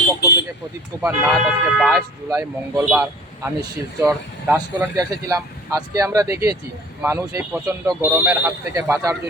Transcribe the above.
পক্ষ থেকে প্রদীপ কুমার নাথ। আজকে 22 জুলাই মঙ্গলবার আমি শিলচর দাস কলোনিতে এসেছিলাম। আজকে আমরা দেখিয়েছি মানুষ এই প্রচণ্ড গরমের হাত থেকে বাঁচার জন্য।